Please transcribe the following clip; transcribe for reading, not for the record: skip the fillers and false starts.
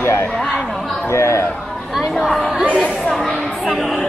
Yeah, I know. Yeah. I know. I have some.